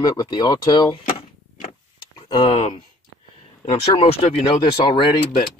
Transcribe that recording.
With the Autel. And I'm sure most of you know this already, but